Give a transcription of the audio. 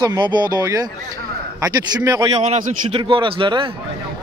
Mabodoga aka tushunmay qolgan xonasini tushuntirib ko'rasizlar, a?